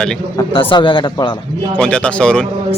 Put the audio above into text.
आली? आता सहाव्या गटात पळाला. कोणत्या तासावरून?